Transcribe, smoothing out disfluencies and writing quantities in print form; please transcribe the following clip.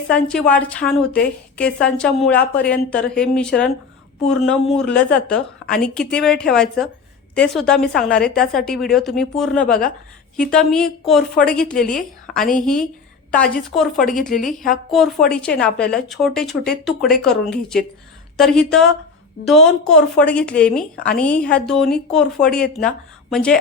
केसांची वाढ छान होते. केसांच्या मुळापर्यंत हे मिश्रण पूर्ण मुरलं जातं आणि किती वेळ ठेवायचं ते सुद्धा मी सांगणार आहे, त्यासाठी व्हिडिओ तुम्ही पूर्ण बघा. ही तर मी कोरफड घेतलेली आणि ही ताजीच कोरफड घेतलेली. ह्या कोरफडीचे ना आपल्याला छोटे छोटे तुकडे करून घ्यायचेत. तर इथं 2 कोरफड घेतली आहे मी आणि ह्या दोन्ही कोरफडी आहेत ना, म्हणजे.